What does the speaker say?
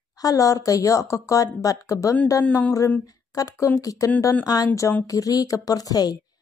halor ka ïoh ka kot bad ka bym don nongrim katkum ki kyndon aiñ jong ki ri ka pyrthei.